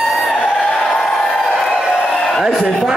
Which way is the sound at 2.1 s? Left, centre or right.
Centre.